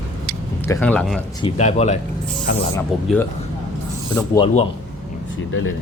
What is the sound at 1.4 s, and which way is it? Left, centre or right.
Speech, centre.